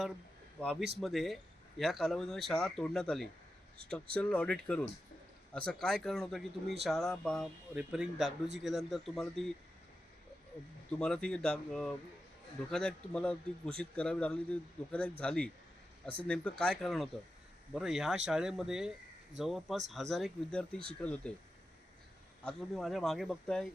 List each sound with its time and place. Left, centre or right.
0.6 s a man's voice: centre
11.0 s a man's voice: centre
22.4 s a man's voice: centre